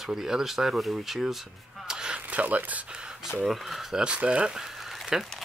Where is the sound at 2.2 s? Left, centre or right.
Right.